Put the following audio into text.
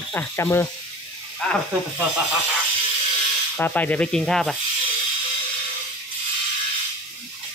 อ่ะจับมือ ไปเดี๋ยวไปกินข้าวไป